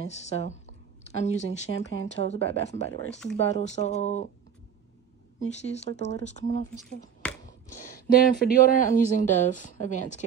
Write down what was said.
So I'm using Champagne Toast by Bath & Body Works. This bottle is so old. You see, it's like the letters coming off and stuff. Then for deodorant, I'm using Dove Advanced Care.